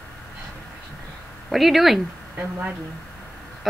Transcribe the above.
What are you doing? I'm lagging.